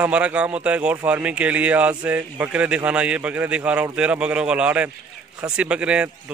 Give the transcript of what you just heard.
हमारा काम होता है गोट फार्मिंग के लिए आज से बकरे दिखाना। ये बकरे दिखा रहा हूँ और 13 बकरों का लाट है, खसी बकरे हैं।